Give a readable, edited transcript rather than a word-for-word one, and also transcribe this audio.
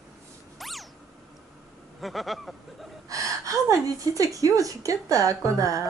아, 나 니 진짜 귀여워 죽겠다, 아꼬나.